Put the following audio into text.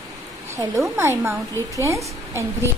Hello my Mount Literates and greetings.